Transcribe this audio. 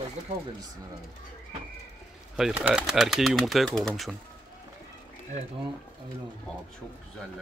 Fazla kavgacısın herhalde. Hayır, erkeği yumurtaya kovalamış onu. Evet, onun öyle oldu. Abi çok güzeller.